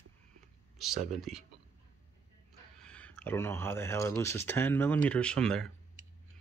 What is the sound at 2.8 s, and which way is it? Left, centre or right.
Speech, centre.